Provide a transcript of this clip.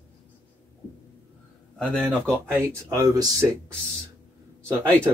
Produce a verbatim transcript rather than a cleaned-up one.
And then I've got eight over six. So eight over